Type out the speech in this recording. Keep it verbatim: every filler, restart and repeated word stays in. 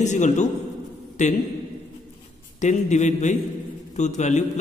Is equal to ten, ten divide by twoth value.